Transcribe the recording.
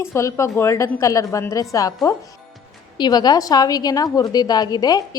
ಸ್ವಲ್ಪ golden colour ಬಂದರೆ ಸಾಕು. ಇವಾಗ ಶಾವಿಗೆನ ಹುರಿದಿದ್ದಾಗಿದೆ.